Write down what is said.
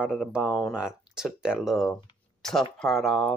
Of the bone. I took that little tough part off.